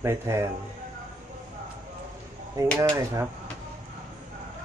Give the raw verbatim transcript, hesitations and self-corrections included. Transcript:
ในแทน ง่ายๆครับ